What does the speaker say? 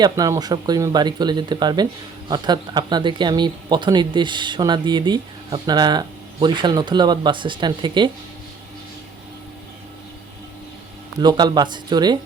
আপনারা মোশাররফ করিমের বাড়ি চলে যেতে পারবেন। অর্থাৎ আপনাদেরকে আমি পথ নির্দেশনা দিয়ে দিই। আপনারা বরিশাল নথুল্লাবাদ বাস স্ট্যান্ড থেকে লোকাল বাসে চড়ে